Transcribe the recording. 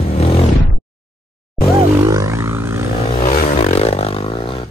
(no speech)